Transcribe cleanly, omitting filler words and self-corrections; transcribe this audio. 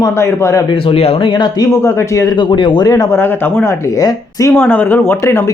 தான் இருப்பாரு அப்படின்னு சொல்லி ஆகணும். ஏன்னா திமுக கட்சி எதிர்க்கக்கூடிய ஒரே நபராக தமிழ்நாட்டிலேயே சீமான் அவர்கள் ஒற்றை நம்பிக்கை.